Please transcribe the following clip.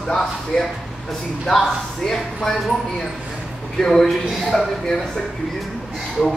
Dá certo, assim, dá certo mais ou menos, né? Porque hoje a gente está vivendo essa crise. Eu